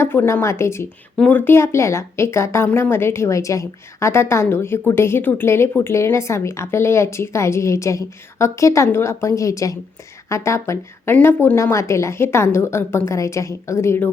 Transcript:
अन्नपूर्णा मातेची मूर्ती आपल्याला एका ताम्हणामध्ये ठेवायची आहे. आता तांदूळ हे कुठेही तुटलेले फुटलेले नसावे, आपल्याला याची काळजी घ्यायची आहे. अख्खे तांदूळ आपण घ्यायचे आहे. आता आपण अन्नपूर्णा मातेला हे तांदूळ अर्पण करायचे आहे. अगदी.